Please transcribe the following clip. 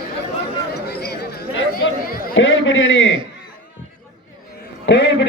கோவில்பட்டி அணி. கோவில்பட்டி.